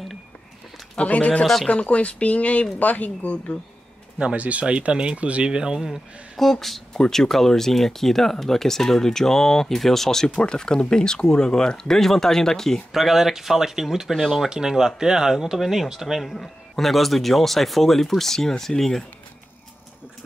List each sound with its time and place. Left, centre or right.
0.9 s speech: left
1.4 s a man's voice: centre
1.7 s speech: left
4.4 s speech: right
5.8 s a man's voice: centre
12.9 s speech: centre
14.5 s speech: centre
16.2 s a man's voice: centre